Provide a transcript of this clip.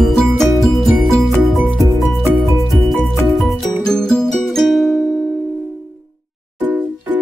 (no speech)